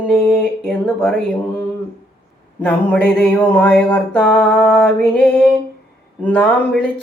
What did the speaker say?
എന്ന് പറയും. നമ്മുടെ ദൈവമായ കർത്താവിനെ നാം വിളിച്ചു.